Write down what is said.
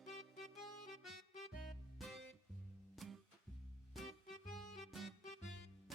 (no speech)